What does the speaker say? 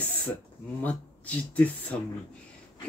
マジで寒い。